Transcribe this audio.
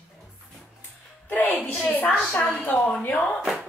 13, 13. Sant'Antonio.